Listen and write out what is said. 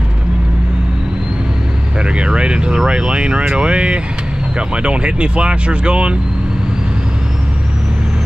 Better get right into the right lane right away. Got my don't hit me flashers going.